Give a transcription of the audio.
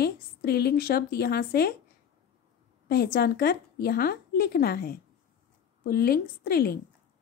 स्त्रीलिंग शब्द यहाँ से पहचान कर यहाँ लिखना है, पुल्लिंग स्त्रीलिंग।